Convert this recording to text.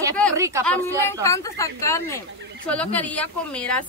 Es rica, por A mí me encanta esta carne. Solo quería comer así.